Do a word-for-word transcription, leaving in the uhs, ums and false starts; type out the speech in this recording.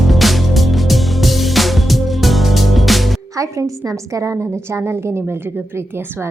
Hi friends, ನಮಸ್ಕಾರ. ನನ್ನ ಚಾನಲ್ಗೆ ನಿಮ್ಮೆಲ್ರಿಗೂ ಪ್ರೀತಿಯ ಸ್ವಾಗತ.